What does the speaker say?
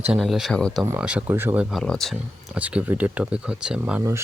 চ্যানেলে স্বাগতম। আশা করি সবাই ভালো আছেন। আজকে ভিডিওর টপিক হচ্ছে মানুষ।